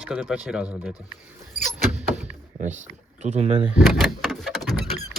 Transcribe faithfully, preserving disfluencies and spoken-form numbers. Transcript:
Коли перший раз родити. Ось тут у мене.